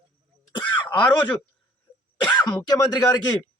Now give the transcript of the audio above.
ఆ రోజు ముఖ్యమంత్రి గారికి